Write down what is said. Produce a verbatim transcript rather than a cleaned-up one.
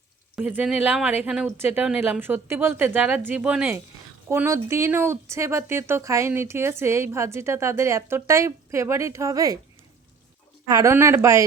ভেজে নিলাম। আর এখানে উচ্ছেটাও নিলাম। সত্যি বলতে যারা জীবনে কোনো দিনও উচ্ছে বা তেতো খায়নি, ঠিক আছে, এই ভাজিটা তাদের এতটাই ফেভারিট হবে ধারণার বাইরে।